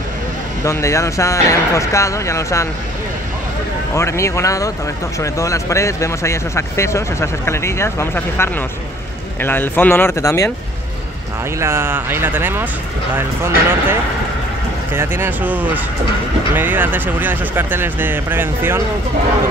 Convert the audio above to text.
Donde ya los han enfoscado, ya los han hormigonado, todo esto, sobre todo las paredes. Vemos ahí esos accesos, esas escalerillas. Vamos a fijarnos en la del fondo norte también. Ahí la tenemos, la del fondo norte, que ya tienen sus medidas de seguridad, esos carteles de prevención.